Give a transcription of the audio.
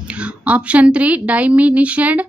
Option 3 diminished.